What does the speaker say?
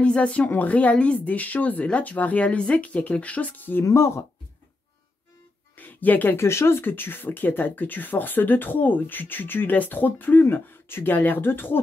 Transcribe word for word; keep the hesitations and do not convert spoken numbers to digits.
On réalise des choses. Là, tu vas réaliser qu'il y a quelque chose qui est mort. Il y a quelque chose que tu, qui est, que tu forces de trop. Tu, tu, tu laisses trop de plumes. Tu galères de trop.